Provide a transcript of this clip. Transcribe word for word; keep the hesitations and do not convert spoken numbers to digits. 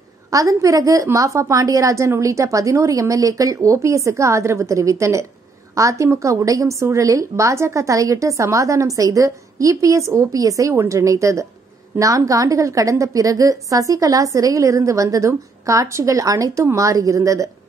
அதன் பிறகு மாஃபா பாண்டியராஜன் உள்ளிட்ட பதினோரு எம்எல்ஏக்கள் ஓபிஎஸ்க்கு ஆதரவு தெரிவித்தனர். அதிமுக உடையும் சூழலில் பாஜக தலையிட்டு சமாதானம் செய்து இபிஎஸ் ஓபிஎஸ்ஐ ஒன்றிணைத்தது. நான்கு ஆண்டுகள் கடந்த பிறகு சசிகலா சிறையிலிருந்து வந்ததும் காட்சிகள் அனைத்தும் மாறியிருந்தது.